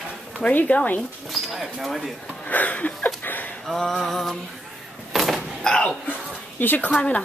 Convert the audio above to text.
Where are you going? I have no idea. Ow! You should climb in a